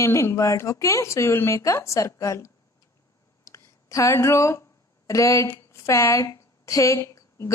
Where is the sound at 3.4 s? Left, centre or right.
Left.